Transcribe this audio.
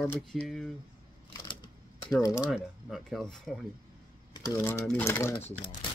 Barbecue, Carolina, not California. Carolina, I need my glasses on.